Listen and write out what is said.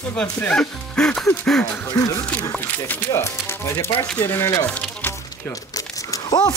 Tô acontecendo? Tô ajudando tudo, filho. Porque aqui, ó. Mas é parceiro, né, Léo? Aqui, ó. Ô,